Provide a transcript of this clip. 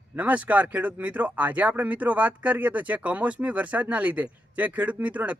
નમસ્કાર ખેડૂત મિત્રો, આજે આપણે મિત્રો વાત કરીએ તો જે કમોસમી વરસાદના લીધે જે ખેડૂત મિત્રોને